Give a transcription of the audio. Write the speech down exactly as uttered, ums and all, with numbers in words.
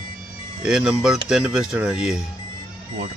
ایہہ نمبر تن پسٹن ہے جی ایہہ۔